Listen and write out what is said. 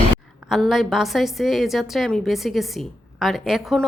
আল্লাহ বাঁচাইছে, এ যাত্রায় আমি বেঁচে গেছি। আর এখনও।